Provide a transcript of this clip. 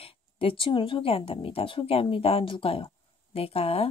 내 친구를 소개한답니다. 소개합니다. 누가요? 내가.